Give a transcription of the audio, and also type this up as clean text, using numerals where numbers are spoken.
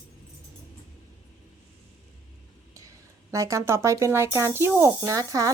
รายการต่อไปเป็นรายการที่ 6 นะคะ